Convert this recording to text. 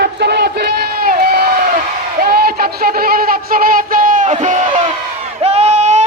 সবাই আছে রে। এই ছাত্রছাত্রী ছাত্র সবাই আছে। আছে।